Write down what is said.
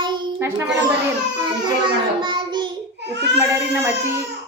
ನಾಷ್ಟ ಮಾಡಮ್ ಬರ್ರಿ. ಉಪ್ಪಿಟ್ಟು ಮಾಡ್ಯಾರಿ ನಮ್ಮ ಅಜ್ಜಿ.